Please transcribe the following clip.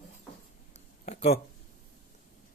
Ako.